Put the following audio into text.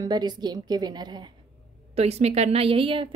Member इस game के winner हैं। तो इसमें करना यही है।